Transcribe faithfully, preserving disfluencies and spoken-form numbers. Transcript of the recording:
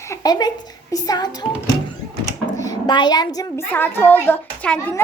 Evet, bir saat oldu. Bayramcığım, bir saat oldu. Kendine